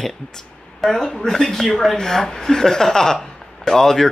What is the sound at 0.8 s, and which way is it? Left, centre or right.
Speech, centre.